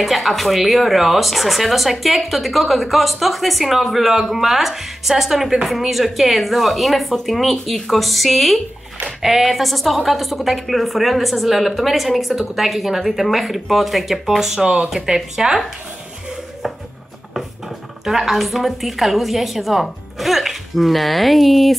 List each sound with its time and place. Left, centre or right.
0.0 s speech: centre
14.6 s speech: centre
18.0 s speech: centre